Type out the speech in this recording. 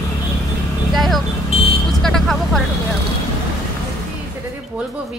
যাই হোক, ফুচকাটা খাবো, ঘরে ঢুকে যাবো। সেটা দিয়ে বলবো।